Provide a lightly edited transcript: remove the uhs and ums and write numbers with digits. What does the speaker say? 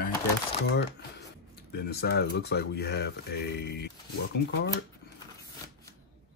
Minecraft card. Then the side, it looks like we have a welcome card.